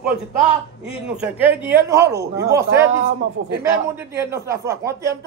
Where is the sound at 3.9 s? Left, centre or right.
Centre.